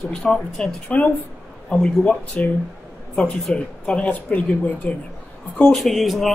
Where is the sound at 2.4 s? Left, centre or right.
Left.